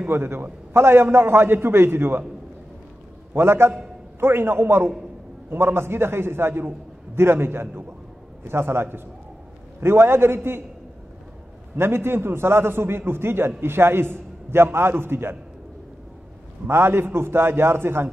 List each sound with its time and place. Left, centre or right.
0.1 s a man's voice: right
3.3 s a man's voice: right
11.7 s a man's voice: right
16.6 s a man's voice: right